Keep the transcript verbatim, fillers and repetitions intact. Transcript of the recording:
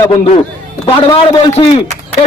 বন্ধু, বারবার বলছি।